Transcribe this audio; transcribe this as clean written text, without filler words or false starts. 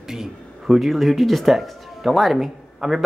Who'd you just text? Don't lie to me. I'm your